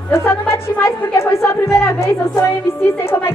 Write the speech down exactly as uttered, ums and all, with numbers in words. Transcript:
Eu só não bati mais porque foi só a primeira vez. Eu sou M C, sei como é.